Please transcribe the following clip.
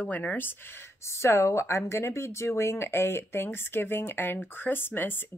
Winners. So I'm going to be doing a Thanksgiving and Christmas